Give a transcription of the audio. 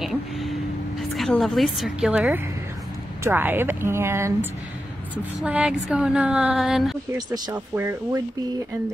It's got a lovely circular drive and some flags going on. Here's the shelf where it would be, and